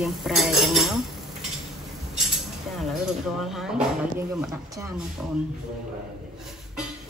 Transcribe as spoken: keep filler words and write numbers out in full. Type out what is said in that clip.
យើងប្រែចឹងមកចាឥឡូវរួចរាល់ហើយឥឡូវយើងយកមកដាក់ចានបងប្អូន។